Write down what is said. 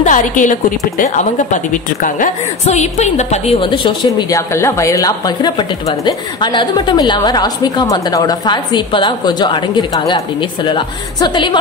அறிக்கையில குறிப்பிட்டு அவங்க பதிவிட்டிருக்காங்க. சோ இப்போ இந்த பதிவு வந்து சோசியல் மீடியாக்கள்ல வைரலா பகிரப்பட்டுட்டு வருது. அண்ட் அது மட்டும் இல்லாம ராஷ்மிகா மந்தனாவோட ஃபேன்ஸ் இப்பதான் கொஞ்சம் அடங்கியிருக்காங்க அப்படின்னு சொல்லலாம். சோ தெளிவான